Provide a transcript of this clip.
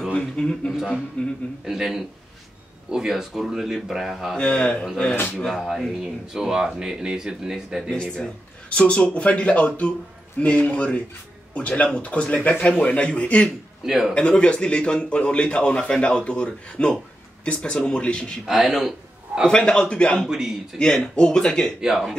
And then obvious ko rona le bra ha. So ne se that ne. So o findile out neng hore o jela motho, because like that time when you were in. Yeah. And then obviously later on I find out hore no, this person o mo relationship. I know. O find out to be yena. O botsa ke? Yeah.